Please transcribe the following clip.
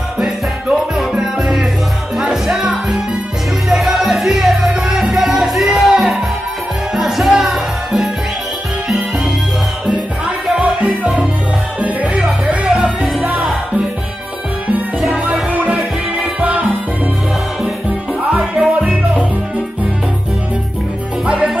Besándome otra vez. Așa! Și uite gălăgie, Drăguleț, gălăgie! Așa! ¡Ay, qué bonito! ¡Que viva, que viva la fiesta! Cea mai bună echipă! ¡Ay, qué bonito! Haide!